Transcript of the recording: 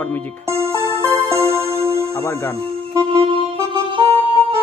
Music, আবার গান।